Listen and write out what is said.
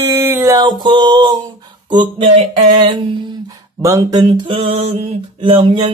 Lau khô cuộc đời em bằng tình thương lòng nhân.